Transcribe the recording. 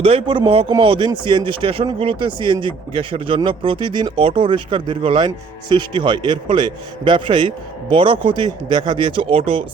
উদয়পুর মহকুমা অধীন CNG স্টেশনগুলোতে CNG গ্যাসের জন্য প্রতিদিন অটো রিক্সার দীর্ঘ লাইন সৃষ্টি হয়। এর ফলে ব্যবসায়ী বড় ক্ষতি দেখা দিয়েছে অটো।